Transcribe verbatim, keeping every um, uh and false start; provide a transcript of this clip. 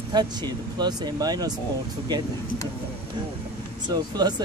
Touched plus and minus pole together. So plus.